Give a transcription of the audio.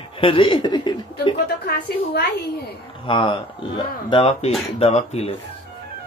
अरे अरे। तुमको तो खांसी हुआ ही है। हाँ, दवा पी ले।